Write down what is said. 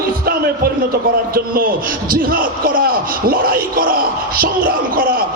ইসলামে পরিণত করার জন্য জিহাদ করা, লড়াই করা, সংগ্রাম করা।